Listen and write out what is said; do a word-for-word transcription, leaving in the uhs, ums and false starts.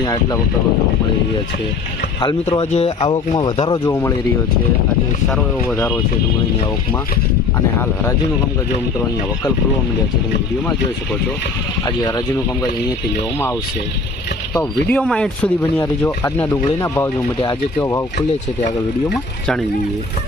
આટલા વકલો જોવા મળી રહ્યા છે. હાલ મિત્રો, આજે આવકમાં વધારો જોવા મળી રહ્યો છે. આજે સારો એવો વધારો છે ડુંગળીની આવકમાં. અને હાલ હરાજીનું કામકાજ જો મિત્રો, અહીંયા વકલ ખુલવા મળ્યા છે, તમે વિડીયોમાં જોઈ શકો છો. આજે હરાજીનું કામકાજ અહીંયાથી લેવામાં આવશે, તો વિડીયોમાં એન્ડ સુધી બન્યા રહેજો. આજના ડુંગળીના ભાવ જોવા માટે આજે કેવો ભાવ ખુલે છે તે આગળ વિડીયોમાં જાણી લઈએ.